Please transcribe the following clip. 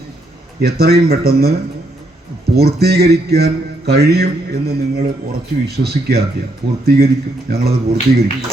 എത്രയും പെട്ടെന്ന് പൂർത്തീകരിക്കാൻ കഴിയും എന്ന് നിങ്ങൾ ഉറച്ചു വിശ്വസിക്കുക. ആദ്യം പൂർത്തീകരിക്കും, ഞങ്ങളത് പൂർത്തീകരിക്കും.